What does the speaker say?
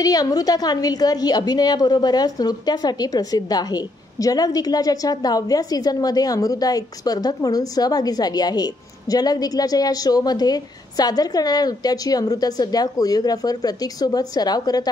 अमृता खानविलकर ही अभिनयाबरोबरच नृत्यासाठी प्रसिद्ध आहे. झलक दिखलाजाच्या 10व्या सीझनमध्ये अमृता एक स्पर्धक म्हणून सहभागी झाली आहे. झलक दिखलाजा या शोमध्ये सादर करणाऱ्या नृत्याची अमृता सध्या कोरिओग्राफर प्रतीकसोबत सराव करत.